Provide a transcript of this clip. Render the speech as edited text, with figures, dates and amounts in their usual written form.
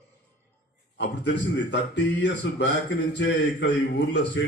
అప్పుడు తెలిసింది 30 years back నుంచే ఇక్కడ ఈ ఊర్లో.